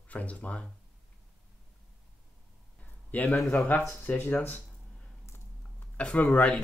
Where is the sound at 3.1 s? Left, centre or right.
Left.